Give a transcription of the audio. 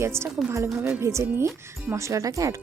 পেঁয়াজটা খুব ভালোভাবে ভেজে নিয়ে মশলাটাকে অ্যাড।